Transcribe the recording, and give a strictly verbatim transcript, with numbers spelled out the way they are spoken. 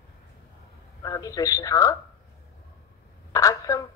Uh, ha. At some